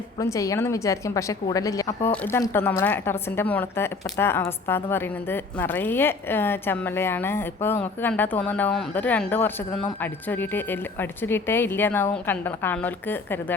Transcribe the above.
എപ്പോഴും ചെയ്യണമെന്ന് വിചാരിക്കും, പക്ഷേ കൂടുതലില്ല. അപ്പോൾ ഇതാണ് കേട്ടോ നമ്മുടെ ടെറസിന്റെ മുകളത്തെ ഇപ്പോഴത്തെ അവസ്ഥ എന്ന് പറയുന്നത്. നിറയെ ചമ്മലയാണ്. ഇപ്പോൾ നിങ്ങൾക്ക് കണ്ടാൽ തോന്നുന്നുണ്ടാവും ഇതൊരു 2 വർഷത്തിനൊന്നും അടിച്ചൊരിയിട്ടേ ഇല്ല എന്നാവും കാണുന്നവർക്ക് കരുതുക.